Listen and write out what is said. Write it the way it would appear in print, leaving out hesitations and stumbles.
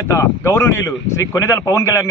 గౌరవనీయులు శ్రీ కొణిదెల పవన్ కళ్యాణ్.